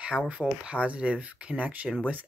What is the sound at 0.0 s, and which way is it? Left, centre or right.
Speech, right.